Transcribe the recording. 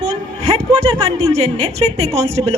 Headquarter contingent নেতৃত্বে constable.